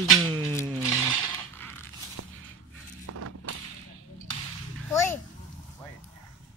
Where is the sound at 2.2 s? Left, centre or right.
Right.